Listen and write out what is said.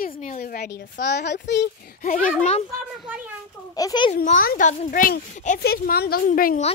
He's nearly ready. So hopefully his mom. If his mom doesn't bring lunch.